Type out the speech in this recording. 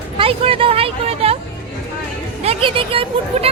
High করে দাও, high করে দাও। দেখি দেখি ওই পুটপুটে।